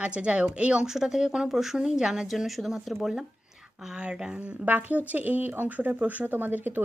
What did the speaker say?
আচ্ছা, যাই হোক, এই অংশটা থেকে কোনো প্রশ্ন নেই, জানার জন্য শুধুমাত্র বললাম। আর বাকি হচ্ছে এই অংশটার প্রশ্ন তোমাদেরকে।